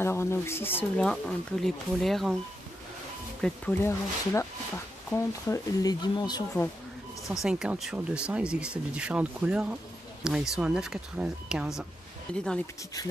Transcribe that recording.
Alors on a aussi ceux-là, un peu les polaires, hein. Plaid polaires, hein. Ceux-là, par contre, les dimensions font 150 sur 200, ils existent de différentes couleurs. Ils sont à 9,95. Elle est dans les petites fleurs.